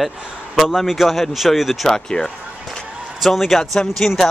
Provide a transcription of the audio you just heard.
But let me go ahead and show you the truck here. It's only got 17,000.